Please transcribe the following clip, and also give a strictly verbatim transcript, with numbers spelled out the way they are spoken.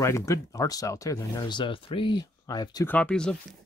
Writing good art style too. Then there's uh, three. I have two copies of.